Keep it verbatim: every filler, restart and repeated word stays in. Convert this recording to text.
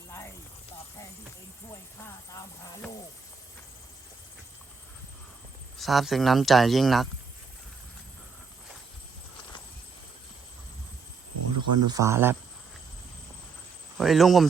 ไรตอบแทนที่เองช่วยข้าตามหาลูก ซาบซึ้งน้ำใจยิ่งนัก โอ้ทุกคนดูฟ้าแลบ เฮ้ยลุงผม